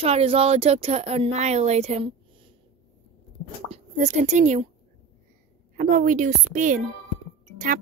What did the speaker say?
Shot is all it took to annihilate him. Let's continue. How about we do spin? Tap.